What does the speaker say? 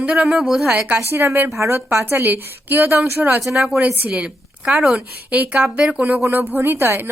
নন্দরামও বোধহয় কাশিরামের ভারত পাঁচালীর কিয়দংশ রচনা করেছিলেন, কারণ এই কাব্যের কোনো কোনো ভণিতায়।